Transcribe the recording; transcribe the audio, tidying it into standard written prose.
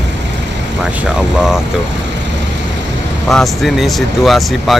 Masya Allah tuh. Pasti nih situasi pagi.